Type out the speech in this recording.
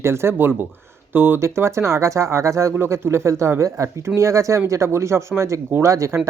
ডিটেলসে বলবো। তো দেখতে পাচ্ছেন আগাছাগুলোকে তুলে ফেলতে হবে। আর পিটুনিয়া গাছে আমি যেটা বলি সবসময়, যে গোড়া যেখানটা